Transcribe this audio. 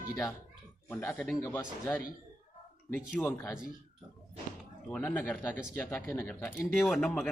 Gida wanda aka dinga ba su jari na kiwon kaji. To wannan nagarta gaskiya ta kai nagarta in dai wannan magana.